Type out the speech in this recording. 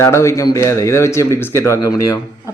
அடகு வைக்க முடியாது. இதை வச்சு எப்படி பிஸ்கெட் வாங்க முடியும்?